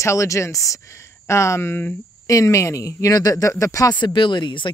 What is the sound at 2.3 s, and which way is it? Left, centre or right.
Speech, left.